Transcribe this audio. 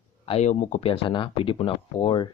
Ayaw mo kumpiyansa na, pwede po na 4.